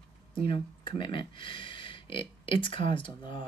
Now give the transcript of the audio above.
commitment. It's caused a lot.